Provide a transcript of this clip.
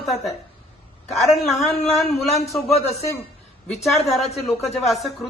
होतात आहे, कारण लहान लहान मुलांसोबत असे विचारधाराचे लोक जेव्हा असं कृत्य.